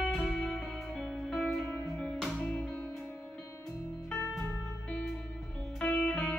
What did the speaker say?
(no speech)